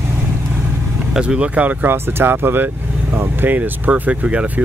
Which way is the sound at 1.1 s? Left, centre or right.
Centre.